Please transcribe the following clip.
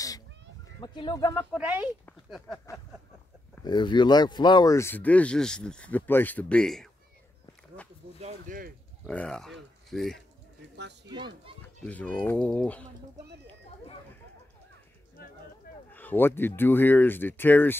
Makilugam ako ray. If you like flowers, this is the place to be. You want to go down there. Yeah. See? We pass here. These are all. What they do here is they terrace.